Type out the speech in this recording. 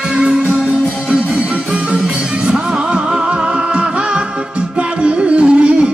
사랑을.